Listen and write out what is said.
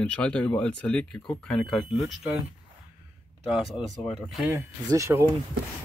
Den Schalter überall zerlegt, geguckt, keine kalten Lötstellen. Da ist alles soweit okay. Sicherung.